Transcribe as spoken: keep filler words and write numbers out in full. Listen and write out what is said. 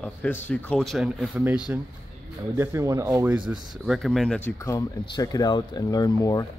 Of history, culture, and information. And we definitely want to always just recommend that you come and check it out and learn more.